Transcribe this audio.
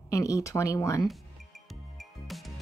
In E21.